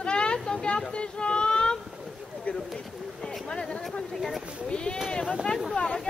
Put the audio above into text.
Reste, on garde ses jambes. Moi, la dernière fois que j'ai galopé. Oui, redresse-toi, regarde.